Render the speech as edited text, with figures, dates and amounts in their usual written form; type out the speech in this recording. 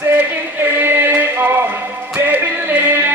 Saying, hey, oh, baby, let.